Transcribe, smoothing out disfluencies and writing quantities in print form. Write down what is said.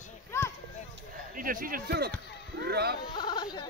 Idziesz, idziesz. Przewrot. Brawo.